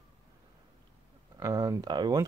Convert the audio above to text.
And I won't